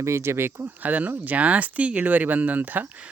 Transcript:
ಬೀಜ ಬೇಕು. ಅದನ್ನು ಜಾಸ್ತಿ ಇಳುವರಿ ಬಂದಂತಹ.